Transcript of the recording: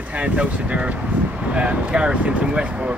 Tent outside their garrison in Westport.